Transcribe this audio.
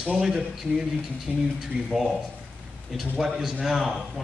Slowly the community continued to evolve into what is now one